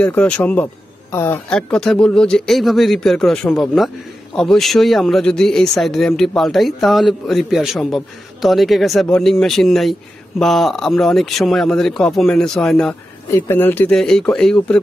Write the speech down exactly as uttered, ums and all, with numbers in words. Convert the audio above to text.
করা সম্ভব? এক কথায় বলবো যে এইভাবে রিপেয়ার করা সম্ভব না। অবশ্যই আমরা যদি এই সাইড র্যামটি পাল্টাই তাহলে রিপেয়ার সম্ভব। তো অনেকের কাছে বন্ডিং মেশিন নাই, বা আমরা অনেক সময় আমাদের কপও ম্যানেজ হয় না। এই প্যানেলটিতে এই এই উপরে।